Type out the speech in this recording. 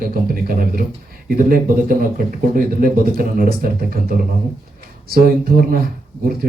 Company ಕಲಾವಿದರು. ಇದರಲ್ಲೇ ಬದುಕನ್ನು ಕಟ್ಟಿಕೊಂಡು ಇದರಲ್ಲೇ ಬದುಕನ್ನು ನಡೆಸ್ತಾ ಇರ್ತಕ್ಕಂಥವ್ರು ನಾವು. ಸೊ ಇಂಥವ್ರನ್ನ ಗುರುತು.